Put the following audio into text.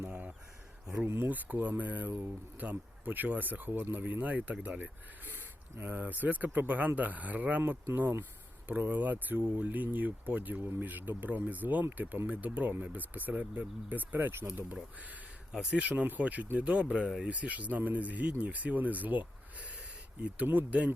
На гру мускулами, там почалася холодна війна і так далі. Совєтська пропаганда грамотно провела цю лінію поділу між добром і злом, типу ми добро, ми безперечно добро. А всі, що нам хочуть недобре, і всі, що з нами не згідні, всі вони зло. І тому День